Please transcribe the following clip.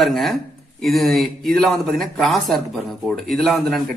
பாருங்க, இதெல்லாம் வந்து பாத்தீங்கன்னா கிராஸா இருக்கு பாருங்க கோடு. இதெல்லாம் வந்து என்னன்னு.